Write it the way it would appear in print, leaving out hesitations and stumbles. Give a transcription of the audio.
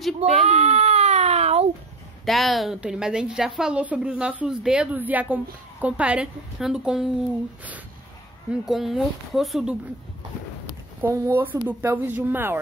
De pele. Uau! Tá, Anthony, mas a gente já falou sobre os nossos dedos e comparando com o osso do pelvis de uma.